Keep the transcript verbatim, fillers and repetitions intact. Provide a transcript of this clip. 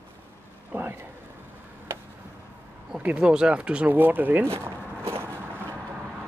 Right, I'll give those half dozen of water in.